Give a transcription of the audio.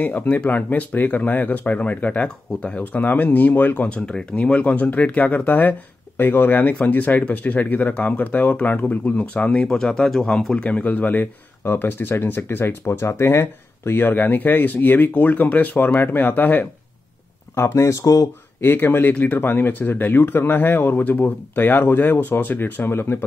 अपने प्लांट में स्प्रे करना है अगर स्पाइडर माइट का अटैक होता है। उसका नाम है neem oil concentrate. Neem oil concentrate क्या करता है, एक organic fungicide pesticide की तरह काम करता है और प्लांट को बिल्कुल नुकसान नहीं पहुंचाता जो हार्मफुल केमिकल्स वाले पेस्टिसाइड इंसेक्टिसाइड्स पहुंचाते हैं। तो ये ऑर्गेनिक है। ये भी cold compressed format में आता है। आपने इसको 1 ml 1 litre पानी में अच्छे से डाइल्यूट करना है और वो जब वो तैयार हो जाए वो 100 से 150 ml अपने